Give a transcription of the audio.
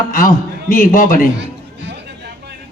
เอามีอีกบ่บัดนี้